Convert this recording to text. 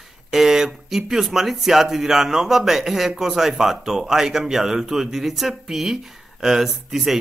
E i più smaliziati diranno: vabbè, cosa hai fatto? Hai cambiato il tuo indirizzo IP, ti sei